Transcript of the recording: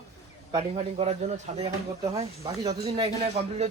Cutting ফাটিং করার জন্য ছাদে এখন করতে হয়। বাকি যতদিন না এখানে কমপ্লিট।